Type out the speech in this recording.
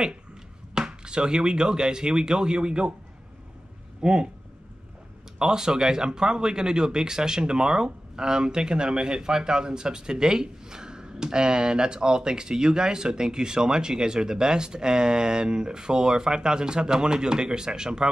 So here we go, guys. Here we go. Here we go. Also, guys, I'm probably going to do a big session tomorrow. I'm thinking that I'm going to hit 5,000 subs today. And that's all thanks to you guys. So thank you so much. You guys are the best. And for 5,000 subs, I want to do a bigger session. I'm probably